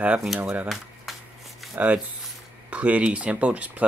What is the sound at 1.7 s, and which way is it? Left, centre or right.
Speech, right.